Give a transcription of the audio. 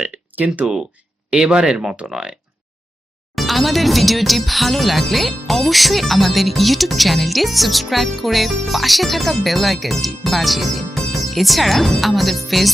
কিন্তু এবারের মতো নয়। আমাদের ভিডিওটি ভালো লাগলে অবশ্যই আমাদের ইউটিউব চ্যানেলটি সাবস্ক্রাইব করে পাশে থাকা বেল আইকনটি বাজিয়ে দিন। এছাড়া আমাদের ফেসবুক।